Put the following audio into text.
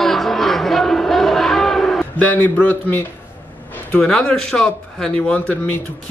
Then he brought me to another shop and he wanted me to